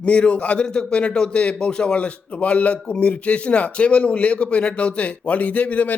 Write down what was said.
మీరు ఆదరించకపోయినట్టయితే బహుశా వాళ్లకు మీరు చేసిన సేవలు లేకపోయినట్లయితే వాళ్ళు ఇదే విధమైన.